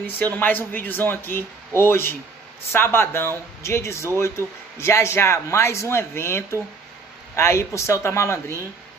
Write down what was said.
Iniciando mais um videozão aqui hoje, sabadão, dia 18, já já mais um evento aí pro Celta Malandrim.